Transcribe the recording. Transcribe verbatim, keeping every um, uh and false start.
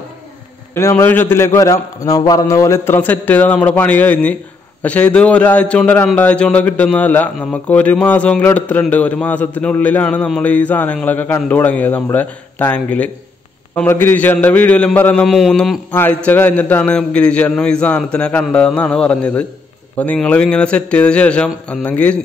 ഇനി നമ്മുടെ വിഷയത്തിലേക്ക് വരാം. നമ്മൾ പറഞ്ഞ പോലെ ഇത്രയും സെറ്റ് ചെയ്താൽ നമ്മുടെ പണി കഴിഞ്ഞ്. പക്ഷേ ഇത് ഒരാഴ്ച കൊണ്ടോ രണ്ടാഴ്ച കൊണ്ടോ കിട്ടുന്നതല്ല, നമുക്ക് ഒരു മാസമെങ്കിലും എടുത്തിട്ടുണ്ട്. ഒരു മാസത്തിനുള്ളിലാണ് നമ്മൾ ഈ സാധനങ്ങളൊക്കെ കണ്ടു തുടങ്ങിയത് നമ്മുടെ ടാങ്കിൽ. നമ്മുടെ ഗിരീഷേട്ടന്റെ വീഡിയോയിലും പറയുന്ന മൂന്നും ആഴ്ച കഴിഞ്ഞിട്ടാണ് ഗിരീഷേട്ടനും ഈ സാധനത്തിനെ കണ്ടതെന്നാണ് പറഞ്ഞത്. അപ്പോൾ നിങ്ങളും ഇങ്ങനെ സെറ്റ് ചെയ്ത ശേഷം ഒന്നെങ്കിൽ